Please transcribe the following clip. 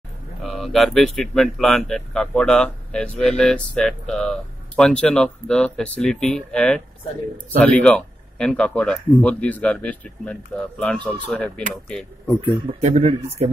Garbage treatment plant at Kakoda as well as at expansion of the facility at Saligao and Kakoda. Both these garbage treatment plants also have been okayed. Okay. Cabinet.